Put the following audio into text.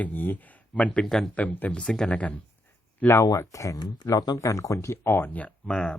อย่างนี้ มันเป็นการเติมเต็มซึ่งกันและกัน เราอะแข็งเราต้องการคนที่อ่อนเนี่ยมา